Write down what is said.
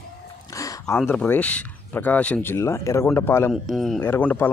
ఆంధ్రప్రదేశ్ ప్రకాశం జిల్లా ఎర్రగొండపాలెం.